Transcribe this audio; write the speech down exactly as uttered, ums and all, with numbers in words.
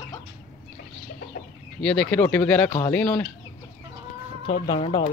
ये देखिए रोटी वगैरह खा ली इन्होंने, थोड़ा दाना डाल।